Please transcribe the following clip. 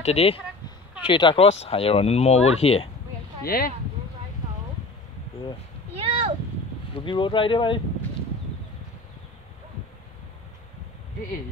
Today, straight across, and you're running more wood here. Yeah. Yeah. You. Look the road right there, boy.